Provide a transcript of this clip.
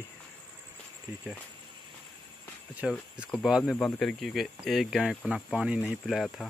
ठीक है। अच्छा, इसको बाद में बंद करें क्योंकि एक गाय को ना पानी नहीं पिलाया था।